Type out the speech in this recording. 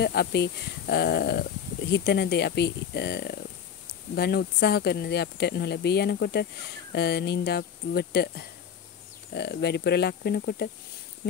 අපි හිතන දේ, අපි ගන්න උත්සාහ කරන දේ අපිට නොලැබී යනකොට, නින්දාවට වැඩිපුර ලක් වෙනකොට.